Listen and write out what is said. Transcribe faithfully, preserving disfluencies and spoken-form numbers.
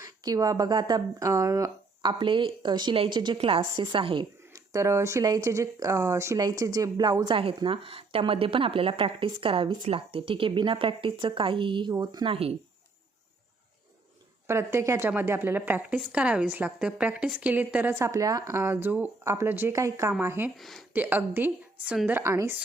किंवा बघा आता आपले शिलाईचे जे क्लासेस आहे, तर शिलाईचे जे शिलाईचे जे ब्लाऊज आहेत ना, त्यामध्ये पण आपल्याला प्रॅक्टिस करावीच लागते. ठीक आहे, बिना प्रॅक्टिसचं काहीही होत नाही. प्रत्येक ह्याच्यामध्ये आपल्याला प्रॅक्टिस करावीच लागते. प्रॅक्टिस केली तरच आपल्या जो आपलं जे काही काम आहे ते अगदी सुंदर आणि.